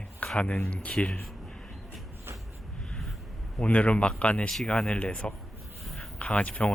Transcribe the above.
가는 길. 오늘은 막간의 시간을 내서 강아지 병원.